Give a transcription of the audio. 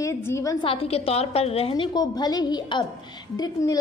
जीवन साथी के तौर पर रहने को भले ही अब ड्रिक।